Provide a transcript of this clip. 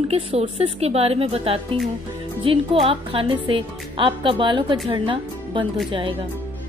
उनके सोर्सेस के बारे में बताती हूँ जिनको आप खाने से आपका बालों का झड़ना बंद हो जाएगा।